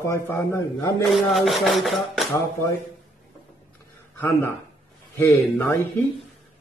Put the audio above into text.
Pai whānau, ngane ngā utauta, ka pai. Hana, he naihi.